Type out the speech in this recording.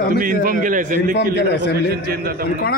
तुम्ही इन्फॉर्म केलं असेंब्लीक की इन्फॉर्म केलं leader of opposition change जाता म्हणून? आनी कोणा.